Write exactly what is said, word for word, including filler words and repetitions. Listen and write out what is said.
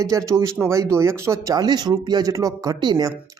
હજાર ચોવીસનો વાયદો એકસો ચાલીસ રૂપિયા જેટલો ઘટીને.